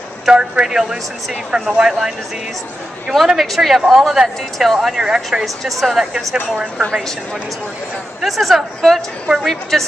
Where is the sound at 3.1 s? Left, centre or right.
Centre.